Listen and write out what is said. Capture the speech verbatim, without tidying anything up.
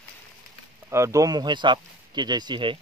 दो मुँहे सांप के जैसी है।